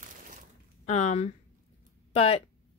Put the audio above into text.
But